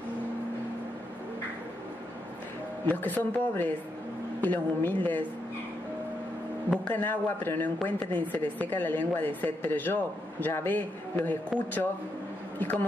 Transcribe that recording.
Los que son pobres y los humildes buscan agua, pero no encuentran y se les seca la lengua de sed. Pero yo, Yahvé, los escucho y como